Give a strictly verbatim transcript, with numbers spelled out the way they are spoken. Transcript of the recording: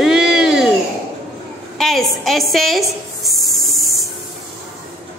L. S. S is S.